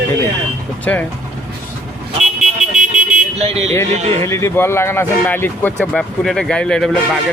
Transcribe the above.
বুঝছে? এলইডি হেলইডি বল লাগানো আছে। মালিক করছে ব্যাপ করে এটা গাড়ি, এটা বলে বাঘের।